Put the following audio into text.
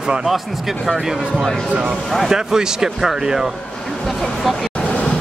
Fun. Lawson skipped cardio this morning, so. Definitely skip cardio.